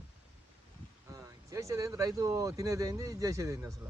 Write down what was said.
చేసేది ఏంది? రైతు తినేది ఏంది, ఇది చేసేది ఏంది అసలు?